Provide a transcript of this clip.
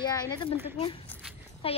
Ya, ini tuh bentuknya kayak